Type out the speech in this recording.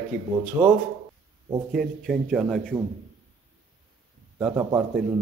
Բոցով, ովքեր չեն ճանաչում դատապարտելու։